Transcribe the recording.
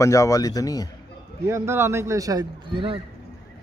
पंजाब वाली तो नहीं है। ये अंदर आने के लिए शायद ये ना।